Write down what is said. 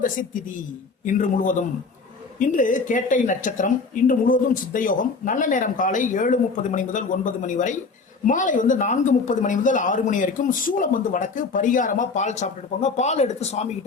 திதி இன்று முழுவதும். இன்று கேட்டை நட்சத்திரம். இன்று முழுவதும் சித்தயோகம். நல்ல நேரம் காலை 7:30 மணி முதல் 9 மணி வரை, மாலை வந்து 4:30 மணி முதல் 6 மணி வரைக்கும். சூலம் வந்து வடக்கு. பரிகாரமா பால் சாப்பிட்டுட்டு போங்க. பால் எடுத்து சுவாமி கிட்ட.